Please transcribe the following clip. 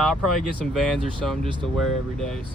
I'll probably get some Vans or something just to wear every day.